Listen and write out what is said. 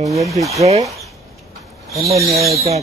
Nguyễn Thị Quế. Cảm ơn cha.